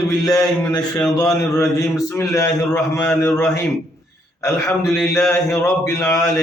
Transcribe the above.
Billahi mineşşeytanirracim. Bismillahirrahmanirrahim. Elhamdülillahi Rabbil alemin.